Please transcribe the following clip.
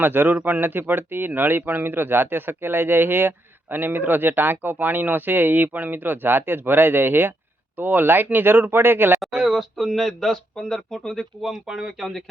જરૂર પણ નથી પડતી. નળી પણ મિત્રો જાતે સકેલાઈ જાય છે અને મિત્રો જે ટાંકો પાણીનો છે એ પણ મિત્રો જાતે જ ભરાઈ જાય છે. તો લાઇટની જરૂર પડે કે કઈ વસ્તુ નહીં, 10-15 ફૂટ સુધી કુવામાં પાણી હોય ત્યાં સુધી.